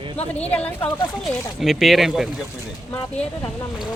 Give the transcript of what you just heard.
మాకు నీరు వెళ్ళడానికి అవకాశం లేదు. మీ పేరేం పేరు? మా పేరు రమణమ్మ.